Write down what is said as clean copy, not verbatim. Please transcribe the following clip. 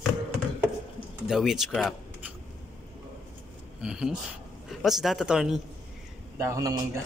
The witchcraft. What's that, attorney? Dahon ng mangga.